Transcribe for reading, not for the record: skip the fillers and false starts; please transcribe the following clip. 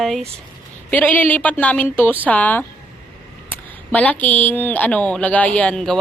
Guys. Pero ililipat namin to sa malaking ano lagayan gawa.